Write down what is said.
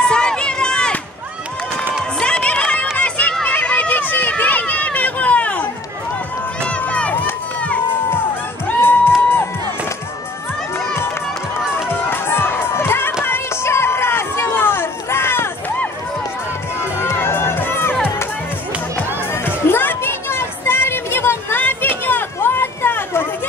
Собирай! Забирай, уноси к первой печи! Беги бегом! Давай еще раз его! Раз! На пенек ставим его, на пенек! Вот так вот!